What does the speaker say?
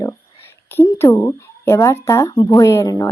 কিন্তু এবার তা ভয়ের নয়।